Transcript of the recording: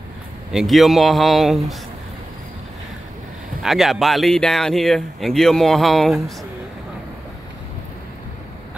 In Gilmor Homes. I got Bali down here in Gilmor Homes.